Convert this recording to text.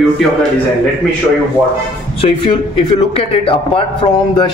Beauty of the design. Let me show you what. So if you look at it, apart from the